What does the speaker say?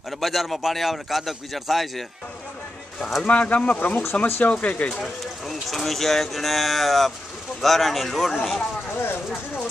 અને બજારમાં પાણી આવે ને કાદવ કીચડ થાય છે. તો હાલમાં આ ગામમાં પ્રમુખ સમસ્યાઓ કઈ કઈ છે? પ્રમુખ સમસ્યા એટલે ગારાની, રોડની.